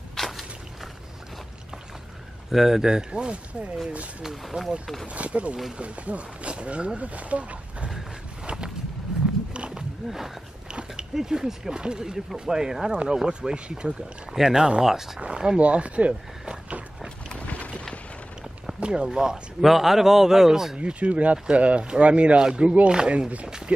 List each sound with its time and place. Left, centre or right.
0.2 s walk: centre
2.5 s speech: centre; by 3.7 s right
4.2 s a man's voice: centre
5.0 s speech: right
9.5 s a sound: right
10.0 s a man's voice: centre
10.7 s biting: right
11.1 s a man's voice: centre
14.3 s a man's voice: centre
15.1 s speech: right
18.8 s a sound: right
19.0 s a man's voice: centre
19.6 s a man's voice: centre
20.7 s speech: right